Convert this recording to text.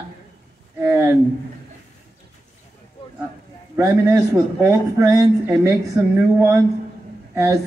And reminisce with old friends and make some new ones as